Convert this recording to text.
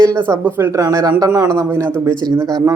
Sub ഫിൽറ്ററാണ്, രണ്ടെണ്ണമാണ് നമ്മൾ ഇതിനകത്ത് ഉപയോഗിച്ചിരിക്കുന്നത്. കാരണം